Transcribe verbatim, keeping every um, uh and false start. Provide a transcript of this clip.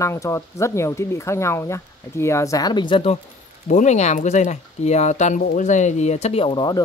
Năng cho rất nhiều thiết bị khác nhau nhá. Thì giá nó bình dân thôi, bốn mươi ngàn một cái dây này. Thì toàn bộ cái dây này thì chất liệu đó được.